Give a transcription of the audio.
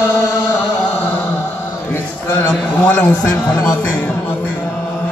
इस तरह मौला हुसैन फरमाते हैं।